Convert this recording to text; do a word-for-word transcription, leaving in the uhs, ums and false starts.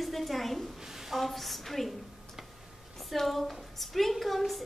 Is the time of spring. So spring comes.